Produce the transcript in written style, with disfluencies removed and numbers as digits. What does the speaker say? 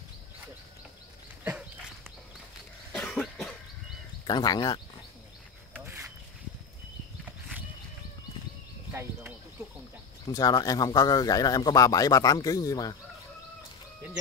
Cẩn thận á. Cây đâu chút chút không chặt. Không sao đâu, em không có gãy đâu, em có 37 38 kg gì mà.